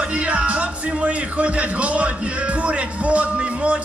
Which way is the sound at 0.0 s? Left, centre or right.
Right.